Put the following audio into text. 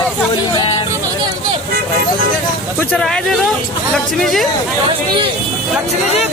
कुछ राय दे दो लक्ष्मी जी, लक्ष्मी जी।